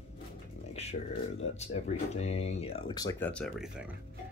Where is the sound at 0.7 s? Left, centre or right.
Left.